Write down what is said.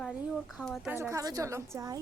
ওর খাওয়াতে খাবে, চলো। যাই।